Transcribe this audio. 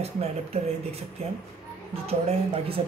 इसमें एडेप्टर है, देख सकते हैं हम, जो चौड़ा है, बाकी सब।